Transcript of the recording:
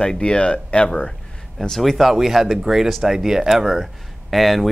Idea ever. And so we thought we had the greatest idea ever, and we